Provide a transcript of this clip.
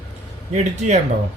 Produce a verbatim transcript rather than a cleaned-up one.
നീ എഡിറ്റ് ചെയ്യാറുണ്ടോ?